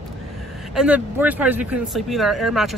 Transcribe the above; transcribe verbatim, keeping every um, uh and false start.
And the worst part is we couldn't sleep either. Our air mattress.